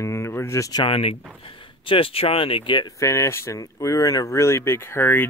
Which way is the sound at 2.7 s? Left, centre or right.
Left.